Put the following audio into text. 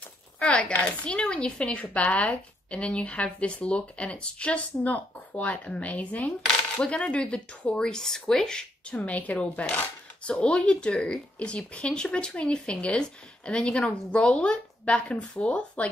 All right, guys, so you know when you finish a bag and then you have this look and it's just not quite amazing? We're gonna do the Tory squish to make it all better. So all you do is you pinch it between your fingers and then you're gonna roll it back and forth like